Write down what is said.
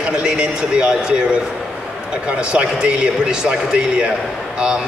Kind of lean into the idea of a kind of psychedelia, British psychedelia.